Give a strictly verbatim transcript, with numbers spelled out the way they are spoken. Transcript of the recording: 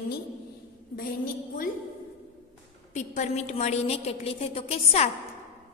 બહેનની કુલ peppermint મળીને કેટલી થઈ? તો કે સાત.